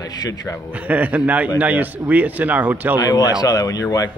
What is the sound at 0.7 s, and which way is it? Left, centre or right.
Speech, centre.